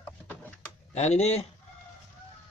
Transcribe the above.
Dan ini.